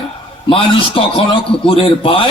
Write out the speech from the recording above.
মানুষ কখনো কুকুরের পায়।